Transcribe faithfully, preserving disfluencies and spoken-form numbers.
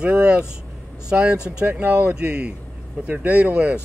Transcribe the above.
Xura Science and Technology with their Daedalus.